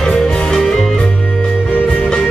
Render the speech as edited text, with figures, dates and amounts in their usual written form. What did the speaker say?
(no speech)